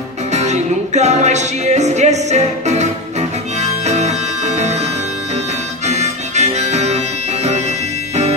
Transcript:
De nunca mais te esquecer.